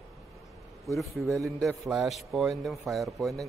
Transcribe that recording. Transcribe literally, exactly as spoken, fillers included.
ഒരു ഫ്യുവലിന്റെ ഫ്ലാഷ് പോയിന്റും ഫയർ പോയിന്റും.